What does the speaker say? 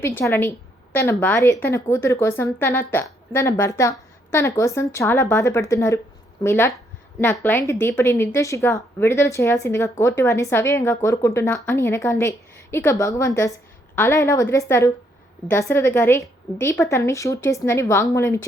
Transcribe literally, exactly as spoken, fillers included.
విడిపించాలని తన భార్య, తన కూతురు కోసం, తన తన భర్త తన కోసం చాలా బాధపడుతున్నారు. మిలాట్, నా క్లయింట్ దీపని నిర్దోషిగా విడుదల చేయాల్సిందిగా కోర్టు వారిని సవినయంగా కోరుకుంటున్నా అని వెనకాలనే ఇక భగవంతస్ అలా ఎలా వదిలేస్తారు? దశరథ గారే దీప తనని షూట్ చేసిందని వాంగ్మూలం ఇచ్చారు.